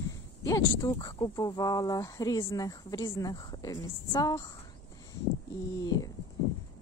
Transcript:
5 штук купувала різних в різних місцях. І